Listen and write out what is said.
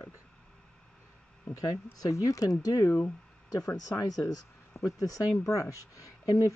Okay, so you can do different sizes with the same brush. And if